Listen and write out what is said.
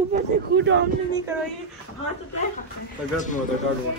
ऊपर से खूटो हमने नहीं करवाई, हाथ उठाए।